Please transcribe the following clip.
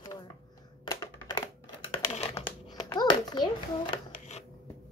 Oh, be careful.